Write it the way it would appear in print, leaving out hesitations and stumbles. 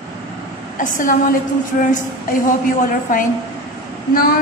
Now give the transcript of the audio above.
Assalamu alaikum students, I hope you all are fine. Now